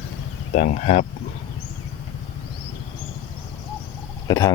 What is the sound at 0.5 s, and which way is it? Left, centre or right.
Speech, left.